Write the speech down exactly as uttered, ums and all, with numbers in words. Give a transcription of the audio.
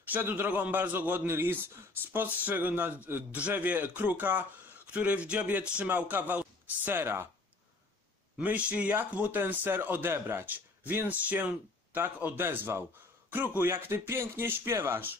Szedł drogą bardzo głodny lis, spostrzegł na drzewie kruka, który w dziobie trzymał kawał sera. Myśli, jak mu ten ser odebrać, więc się tak odezwał. Kruku, jak ty pięknie śpiewasz!